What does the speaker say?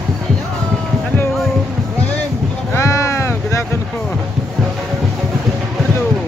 Hello. Ah, good afternoon. Hello.